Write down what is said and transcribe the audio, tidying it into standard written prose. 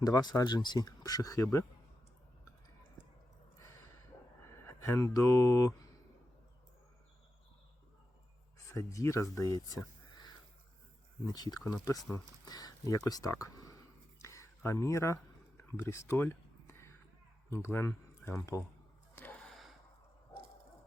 Два саджанці пшехиби. Ендо Садіра, здається. Не чітко написано. Якось так. Аміра, Брістоль, Глен Емпл.